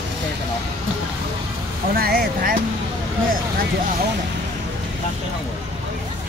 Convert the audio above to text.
ទេតំណអូនណាអេថែមនេះថាជួយអូន។ បានទៅហ្នឹង។